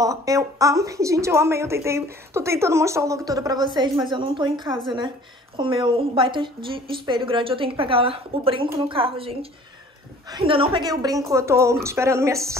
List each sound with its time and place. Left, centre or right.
0.0 s a woman's voice: centre